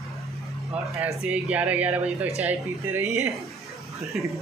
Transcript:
और ऐसे ही 11-11 बजे तक चाय पीते रहिए।